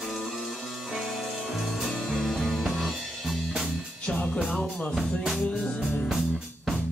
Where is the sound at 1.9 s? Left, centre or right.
Centre.